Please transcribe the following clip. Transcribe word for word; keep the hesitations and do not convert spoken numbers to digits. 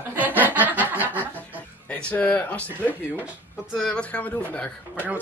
Hey, het is uh, hartstikke leuk hier, jongens. Wat, uh, wat gaan we doen vandaag? Waar gaan we het